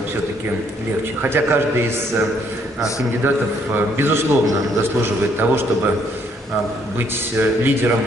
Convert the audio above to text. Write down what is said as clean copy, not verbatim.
Все-таки легче. Хотя каждый из кандидатов, безусловно, заслуживает того, чтобы быть лидером.